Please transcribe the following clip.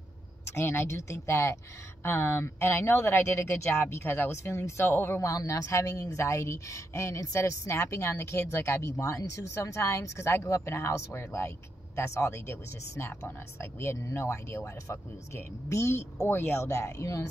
And I do think that, and I know that I did a good job because I was feeling so overwhelmed and I was having anxiety. And instead of snapping on the kids like I be wanting to sometimes, because I grew up in a house where, like, that's all they did was just snap on us. Like, we had no idea why the fuck we was getting beat or yelled at. You know what I'm